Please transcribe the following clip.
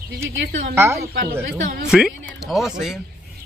Dice que este domingo, para los este domingo ¿Sí? Oh, sí.